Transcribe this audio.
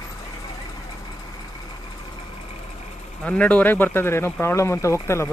12:30ಗೆ ಬರ್ತಾಯಿದ್ದಾರೆ, ಏನೋ ಪ್ರಾಬ್ಲಮ್ ಅಂತ ಹೋಗ್ತಾ ಇಲ್ಲ.